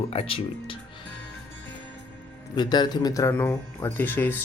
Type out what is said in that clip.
Achieve it. विद्यार्थी मित्रांनो, अतिशय.